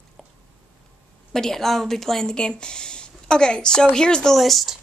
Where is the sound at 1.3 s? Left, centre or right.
Centre.